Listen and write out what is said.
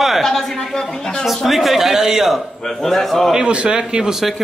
É? Explica aí. Aí, ó. Quem você é, quem você é, quem